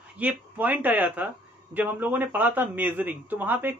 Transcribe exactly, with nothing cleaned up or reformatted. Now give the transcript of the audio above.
ये पॉइंट आया था जब हम लोगों ने पढ़ा था मेजरिंग, तो वहां पे एक